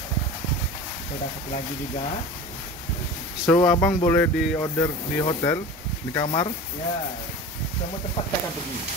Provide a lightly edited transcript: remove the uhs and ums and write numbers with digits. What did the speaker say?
So, dah satu lagi juga. So abang boleh di order di hotel, di kamar? Ya, semua tempat kita akan pergi.